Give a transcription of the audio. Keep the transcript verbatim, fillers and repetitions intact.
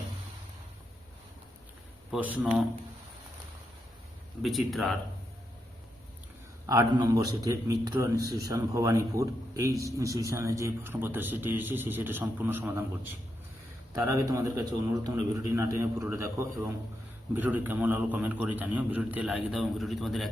প্রশ্ন বিচিত্রার আট নম্বর সেটে মিত্র ইনস্টিটিউশন ভবানীপুর, এই ইনস্টিটিউশনে যে প্রশ্নপত্র সেটি রয়েছে সেই সেটা সম্পূর্ণ সমাধান করছি। তার আগে তোমাদের কাছে অনুরোধ, তোমরা ভিডিওটি না টেনে পুরোটা দেখো এবং ভিডিওটি কেমন লাগলো কমেন্ট করে জানিও। ভিডিওটিতে লাইক দাও এবং ভিডিওটি তোমাদের।